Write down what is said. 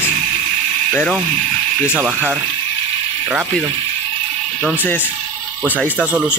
Pero empieza a bajar rápido. Entonces, pues ahí está solucionado.